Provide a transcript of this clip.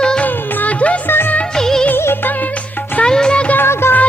మధు సంగీతం చల్లగా.